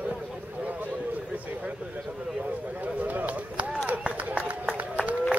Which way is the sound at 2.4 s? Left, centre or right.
Right.